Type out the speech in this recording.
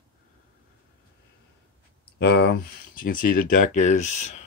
As you can see, the deck is